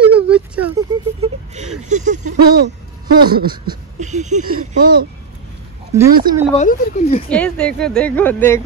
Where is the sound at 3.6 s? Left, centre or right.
Right.